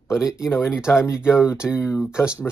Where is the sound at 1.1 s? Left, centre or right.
Centre.